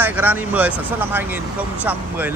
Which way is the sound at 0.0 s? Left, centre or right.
Centre.